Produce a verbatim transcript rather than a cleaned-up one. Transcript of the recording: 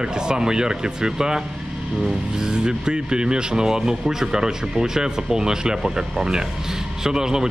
Самые яркие цвета, взяты, перемешаны в одну кучу. Короче, получается полная шляпа, как по мне. Все должно быть.